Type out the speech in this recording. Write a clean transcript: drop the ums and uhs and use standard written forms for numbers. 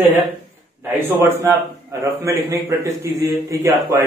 है 250 वर्ड्स में आप रफ में लिखने की प्रैक्टिस कीजिए, ठीक है। आपको।